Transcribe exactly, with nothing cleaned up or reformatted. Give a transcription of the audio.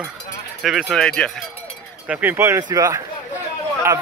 Le persone da dietro. Da qui in poi non si va a